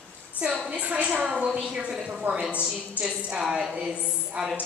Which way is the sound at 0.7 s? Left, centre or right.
Right.